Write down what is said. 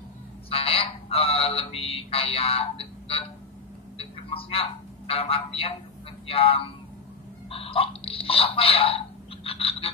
Saya lebih kayak deket, deket maksudnya dalam artian deket yang apa ya?